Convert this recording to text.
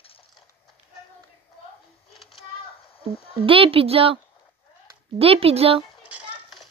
Des pizzas. Des pizzas.